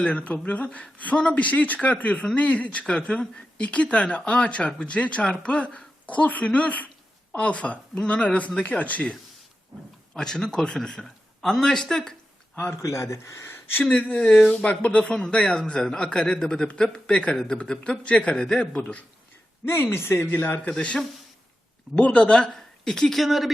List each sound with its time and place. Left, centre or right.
0.0 s speech: centre
10.2 s speech: centre
12.7 s speech: left
13.8 s speech: centre
19.6 s speech: left
20.7 s speech: centre